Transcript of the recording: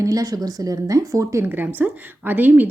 Vanilla sugar சொல்லியிருந்தேன் 14 grams. அதையும்.